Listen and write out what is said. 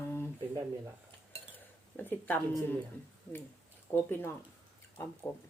เป็นแบบนี้ล่ะ มันสิต กินซิเลย ำกบพี่น้องออมกบ